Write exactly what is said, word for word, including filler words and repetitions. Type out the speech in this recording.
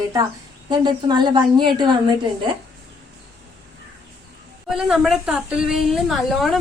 കേട്ടാ. ഇതുണ്ട്, ഇപ്പൊ നല്ല ഭംഗിയായിട്ട് വന്നിട്ടുണ്ട്. അതുപോലെ നമ്മുടെ ടർട്ടിൽ വെയിനിൽ നല്ലോണം.